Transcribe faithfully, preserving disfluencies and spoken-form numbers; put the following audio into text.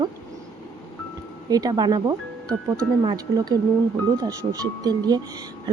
এটা বানাবো। তো প্রথমে মাছগুলোকে নুন, হলুদ আর সর্ষের তেল দিয়ে।